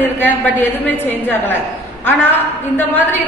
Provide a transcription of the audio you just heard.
இருக்கேன், பட் எதுவுமே சேஞ்ச் ஆகலை. ஆனா இந்த மாதிரி.